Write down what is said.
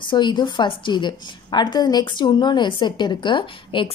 So இது first இது. அடுத்தது நெக்ஸ்ட் இன்னொன்று செட் இருக்குது.